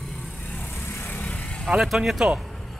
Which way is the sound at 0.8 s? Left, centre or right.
Left.